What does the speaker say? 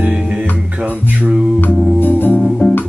Him come true.